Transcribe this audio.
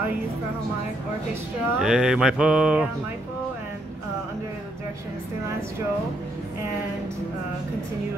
Youth Philharmonic Orchestra. Yay, Maipo! Yeah, Maipo, and under the direction of Mr. Lance Joe, and continue.